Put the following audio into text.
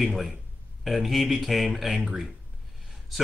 And he became angry. So.